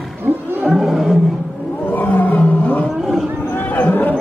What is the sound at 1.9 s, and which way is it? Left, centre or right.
Roar, left.